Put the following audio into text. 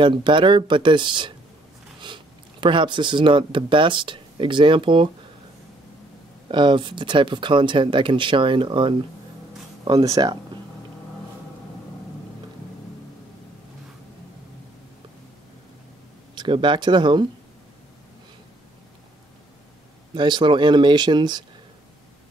Done better, but perhaps this is not the best example of the type of content that can shine on this app. Let's go back to the home. Nice little animations.